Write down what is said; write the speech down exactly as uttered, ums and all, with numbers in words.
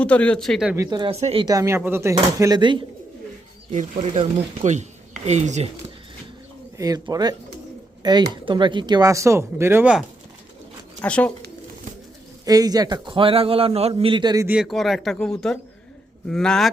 কবুতরই হচ্ছে এটার ভিতরে আছে। এইটা আমি আপাতত এখানে ফেলে দেই। এরপর এটার মুখ কই? এই যে। এরপরে এই তোমরা কি কেউ আসো, বেরোবা? আসো। এই যে একটা খয়রা গলা নর, মিলিটারি দিয়ে করা একটা কবুতর, নাক।